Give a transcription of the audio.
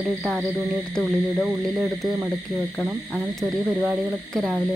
ഇട്ട് ആറിയ തുണിയെടുത്ത് ഉള്ളിലിടുക, ഉള്ളിലെടുത്ത് മടക്കി വെക്കണം. അങ്ങനെ ചെറിയ പരിപാടികളൊക്കെ രാവിലെ.